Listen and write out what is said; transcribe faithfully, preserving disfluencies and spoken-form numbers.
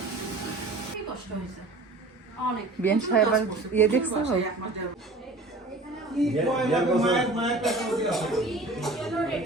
কষ্ট হয়েছে অনেক। বিয়ান সাহেব আর ইয়ে দেখছো?